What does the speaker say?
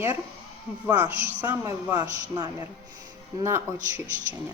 Ваш, саме ваш намір на очищення.